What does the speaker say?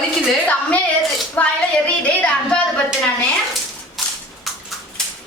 வலிக்குது. செம்மையா வாயில எரியுது. இது அஞ்சாவது பத்து நானு.